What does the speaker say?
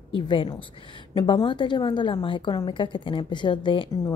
y Venus. Nos vamos a estar llevando las más económicas, que tienen precio de